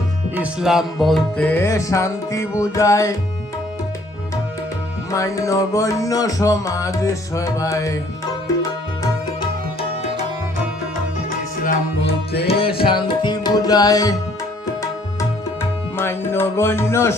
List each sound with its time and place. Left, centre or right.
0.3 s music: centre
5.1 s music: centre
12.5 s tabla: left
16.0 s music: centre